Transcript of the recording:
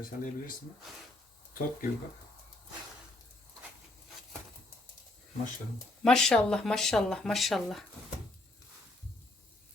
Sallayabilirsin bak. Top gibi bak. Maşallah. Maşallah maşallah maşallah.